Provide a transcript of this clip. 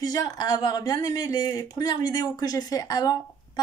Plusieurs à avoir bien aimé les premières vidéos que j'ai fait avant.